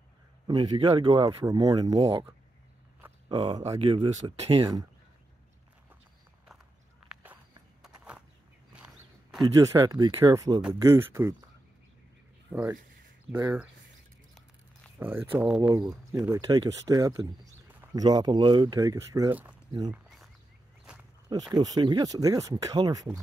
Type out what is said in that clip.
I mean, if you got to go out for a morning walk, I give this a 10. You just have to be careful of the goose poop right there. It's all over. You know, they take a step and drop a load, take a step, you know. Let's go see. They got some colorful